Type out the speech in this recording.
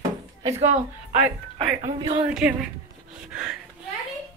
Let's go. Alright, I'm gonna be holding the camera. Ready?